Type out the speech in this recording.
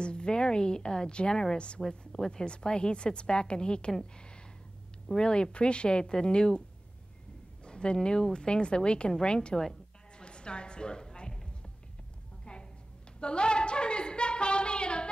Very generous with his play. He sits back and he can really appreciate the new things that we can bring to it. That's what starts it, right? Okay. The Lord turned his back on me in a